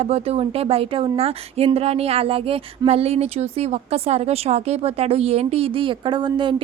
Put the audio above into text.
వెళ్ళబోతూ ఉంటే బయట ఉన్న ఇంద్రాణి అలాగే మల్లిని చూసి ఒక్కసారిగా షాక్ అయిపోతాడు. ఏంటి ఇది, ఎక్కడ ఉందేంటి?